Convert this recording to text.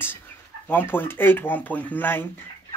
1.8, 1.9.